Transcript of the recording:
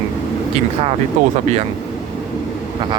กินข้าวที่ตู้เสบียง นะครับ